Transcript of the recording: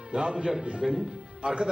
Ne yapacakmış beni? Arkadaş.